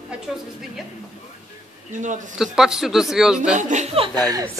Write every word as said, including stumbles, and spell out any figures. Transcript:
А что, звезды нет? Не надо. Тут повсюду звезды. Да, есть.